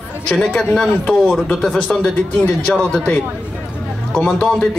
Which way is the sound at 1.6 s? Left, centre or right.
Centre.